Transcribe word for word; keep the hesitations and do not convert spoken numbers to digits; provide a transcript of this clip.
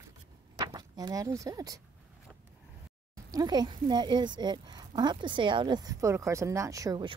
And that is it. Okay, that is it. I'll have to say, out of photo cards, I'm not sure which